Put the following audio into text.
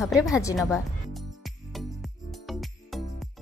ଭାବରେ ଭାଜି ନେବା।